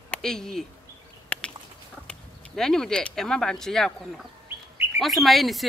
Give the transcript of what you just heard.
Yie. Na anim deɛ ɛma bankye yɛ akɔnnɔ. Wɔn sɛ mayɛ ne sei.